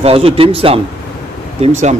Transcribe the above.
Also Dim Sum. Dim Sum.